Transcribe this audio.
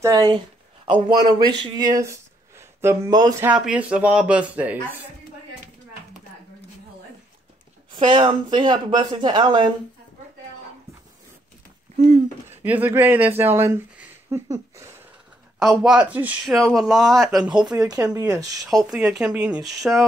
Birthday. I want to wish you the most happiest of all birthdays. Out of everybody I can imagine that going to Ellen. Sam, say happy birthday to Ellen. Happy birthday, Ellen. You're the greatest, Ellen. I watch this show a lot, and hopefully it can be in your show.